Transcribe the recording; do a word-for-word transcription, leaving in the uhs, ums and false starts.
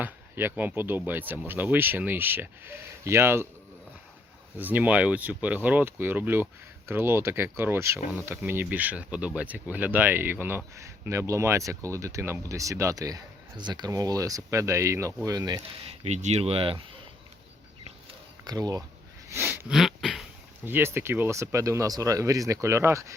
Як вам подобається, можна вище, нижче. Я знімаю оцю перегородку і роблю крило таке коротше, воно так мені більше подобається, як виглядає, і воно не обламається, коли дитина буде сідати за кермо велосипеда і ногою не відірве крило. Є такі велосипеди у нас в ра- в різних кольорах.